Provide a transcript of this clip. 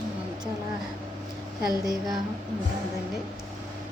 చాలా హెల్తీగా ఉంటుందండి.